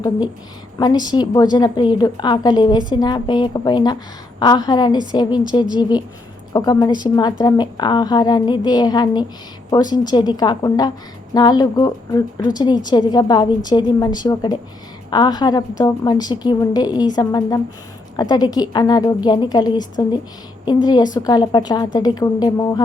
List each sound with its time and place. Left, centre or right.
0.8 s a woman's voice: centre
6.5 s a woman's voice: centre